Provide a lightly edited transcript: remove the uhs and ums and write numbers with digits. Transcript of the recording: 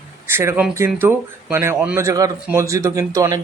সেরকম কিন্তু মানে অন্য জায়গার মসজিদও কিন্তু অনেক।